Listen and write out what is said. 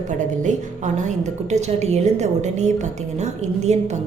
படவில்லை. ஆனால் இந்த குற்றச்சாட்டு எழுந்த உடனே பார்த்தீங்கன்னா இந்தியன் பங்கு.